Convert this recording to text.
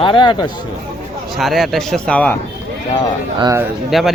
2850। 2850 চাওয়া। আর ব্যাপারী।